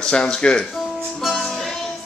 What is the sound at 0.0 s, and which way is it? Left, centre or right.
Speech, centre.